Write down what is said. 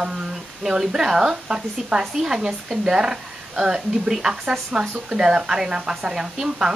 neoliberal, partisipasi hanya sekedar diberi akses masuk ke dalam arena pasar yang timpang.